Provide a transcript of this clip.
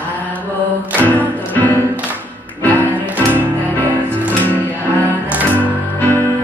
아보카도는 나를 기다려주지 않아.